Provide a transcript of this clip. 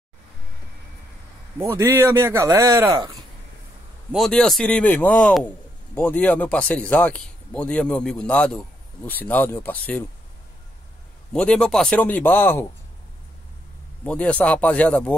Bom dia, minha galera. Bom dia, Siri, meu irmão. Bom dia, meu parceiro Isaac. Bom dia, meu amigo Nado, Lucinaldo, meu parceiro. Bom dia, meu parceiro Homem de Barro. Bom dia, essa rapaziada boa.